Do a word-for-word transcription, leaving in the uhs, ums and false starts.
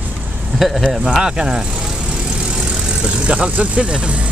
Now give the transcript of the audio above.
معاك أنا، بس بدي اخلص الفيلم.